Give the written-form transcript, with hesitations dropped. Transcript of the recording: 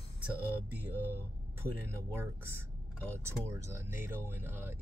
to be put in the works towards NATO and